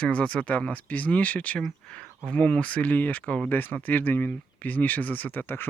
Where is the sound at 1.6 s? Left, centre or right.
Centre.